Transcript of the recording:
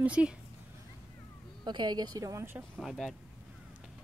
Let me see. Okay, I guess you don't want to show. My bad.